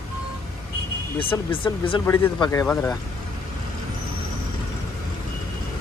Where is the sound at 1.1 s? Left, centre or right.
Centre.